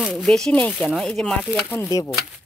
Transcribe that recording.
বেশি নেই কেন, এই যে মাটি এখন দেব।